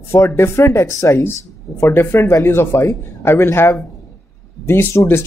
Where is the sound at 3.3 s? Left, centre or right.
Left.